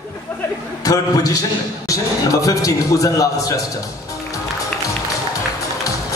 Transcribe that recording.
Third position, number 15, Ujan Lal Shrestha.